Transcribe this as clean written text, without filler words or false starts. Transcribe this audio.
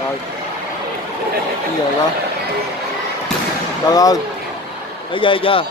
Rồi. Bây giờ con. Trời ơi. Thấy ghê chưa?